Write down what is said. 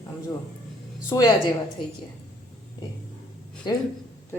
આમ જુઓ, સોયા જેવા થઈ ગયા. એ જોયું? તો.